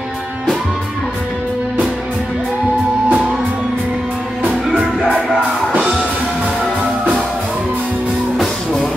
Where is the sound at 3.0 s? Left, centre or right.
Right.